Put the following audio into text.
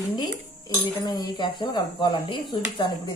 పిండి ఈ vitamin E capsule కలుపుకోవాలండి. చూపిస్తాను ఇప్పుడు.